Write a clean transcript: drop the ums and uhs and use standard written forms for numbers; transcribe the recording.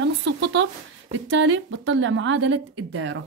نص القطر، بالتالي بتطلع معادلة الدائرة.